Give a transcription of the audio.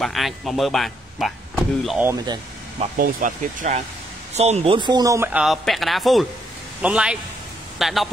បាទអាចមកមើលបានបាទគឺល្អមែនទែនបាទពងសុវត្ថិភាពច្រើន09 full no ពាក់កណ្ដាល full តម្លៃតែ។